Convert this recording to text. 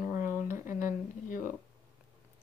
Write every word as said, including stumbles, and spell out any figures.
Around, and then you.